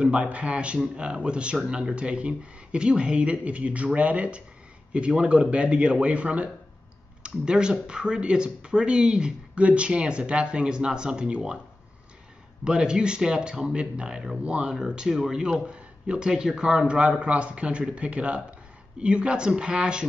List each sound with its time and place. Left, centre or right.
0.0 s speech: right
12.6 s speech: centre
15.6 s speech: centre